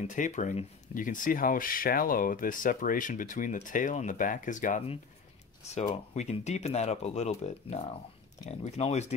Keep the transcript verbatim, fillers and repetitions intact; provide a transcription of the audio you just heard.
And tapering, you can see how shallow this separation between the tail and the back has gotten. So we can deepen that up a little bit now. And we can always